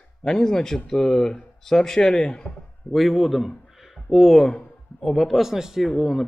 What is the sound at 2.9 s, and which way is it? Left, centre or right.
Speech, centre.